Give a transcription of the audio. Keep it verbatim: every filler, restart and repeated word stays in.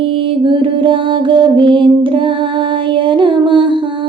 ಗುರು ರಾಘವೇಂದ್ರಾಯ ನಮಃ.